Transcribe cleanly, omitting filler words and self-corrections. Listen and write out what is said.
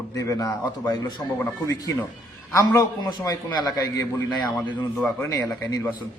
দেবে না, অথবা এগুলো সম্ভাবনা খুবই ক্ষীণ। আমরাও কোনো সময় কোনো এলাকায় গিয়ে বলি নাই আমাদের জন্য দোয়া করেন এই এলাকায় নির্বাচন।